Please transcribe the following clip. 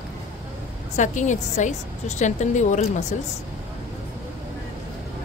Sucking exercise to strengthen the oral muscles.